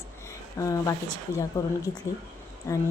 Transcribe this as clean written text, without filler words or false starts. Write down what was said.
बाकीची पूजा करून घेतली आणि.